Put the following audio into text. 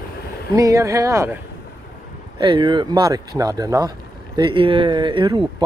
Ner här är ju marknaderna. Det är Europa.